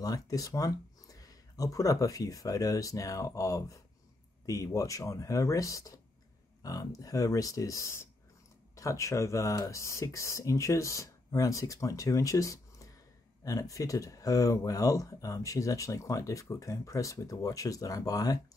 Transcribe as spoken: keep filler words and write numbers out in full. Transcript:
Like this one. I'll put up a few photos now of the watch on her wrist. Um, her wrist is touch over six inches, around six point two inches, and it fitted her well. Um, she's actually quite difficult to impress with the watches that I buy.